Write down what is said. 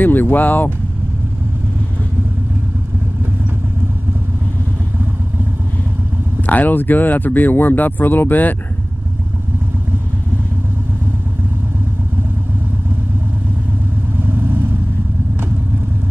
Extremely well. Idle's good after being warmed up for a little bit.